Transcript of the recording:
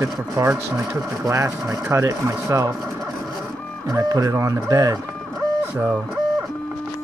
It for parts, and I took the glass and I cut it myself and I put it on the bed. So.